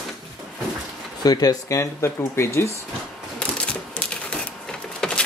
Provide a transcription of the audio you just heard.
So it has scanned the two pages.